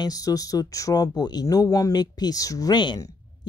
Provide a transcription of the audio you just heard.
So so trouble. E no wan make peace reign.